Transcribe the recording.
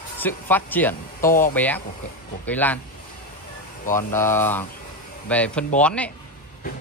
Sự phát triển to bé của cây lan. Còn về phân bón ấy.